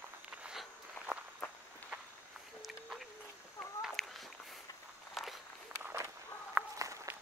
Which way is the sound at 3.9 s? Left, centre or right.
Centre.